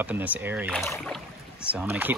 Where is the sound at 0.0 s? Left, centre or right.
Centre.